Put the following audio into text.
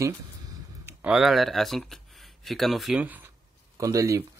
Ó, galera, assim que fica no filme. Quando ele